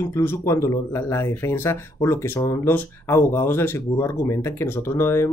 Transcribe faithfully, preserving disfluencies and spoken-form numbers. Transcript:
Incluso cuando lo, la, la defensa o lo que son los abogados del seguro argumentan que nosotros no debemos.